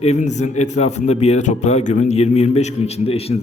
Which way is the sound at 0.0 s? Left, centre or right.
Left.